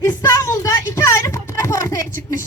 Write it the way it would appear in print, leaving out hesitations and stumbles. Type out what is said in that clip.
İstanbul'da iki ayrı fotoğraf ortaya çıkmıştı.